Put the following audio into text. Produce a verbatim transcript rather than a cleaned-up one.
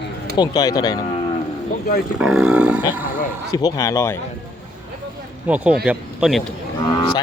โค้งจอยเท่าใดนะ ต้องจอยสิบ ฮะ สิบหกห้าร้อย งัวโค้งเพียบต้นนี้ สาย